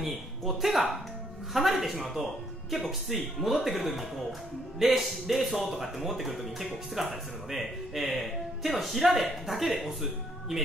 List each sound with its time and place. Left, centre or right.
0.0 s speech: centre